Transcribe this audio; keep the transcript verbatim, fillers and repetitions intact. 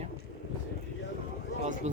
Hozir.